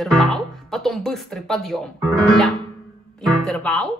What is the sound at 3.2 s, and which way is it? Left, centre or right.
Speech, centre.